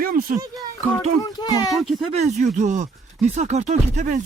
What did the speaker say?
Biliyor musun? Karton kete benziyordu. Nisa karton kete benziyordu.